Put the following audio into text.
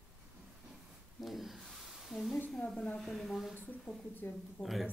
Մեր մեջ նրա բնակելը իմանանք Սուրբ Հոգուց եւ որ։